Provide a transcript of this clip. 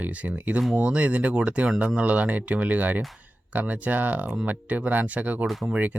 Use ചെയ്യുന്നത്. ഇത് മൂന്ന് ഇതിന്റെ കൂട്ടത്തിൽ ഉണ്ടെന്നുള്ളതാണ് ഏറ്റവും വലിയ കാര്യം. കാരണം വെച്ചാൽ മറ്റ് ബ്രാൻഡ്സൊക്കെ കൊടുക്കുമ്പോഴേക്കും.